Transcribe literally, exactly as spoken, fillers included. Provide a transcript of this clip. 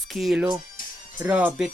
Kilo. Rabbit.